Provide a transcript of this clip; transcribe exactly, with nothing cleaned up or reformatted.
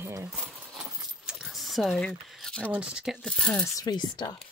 Here. So I wanted to get the pursery stuff.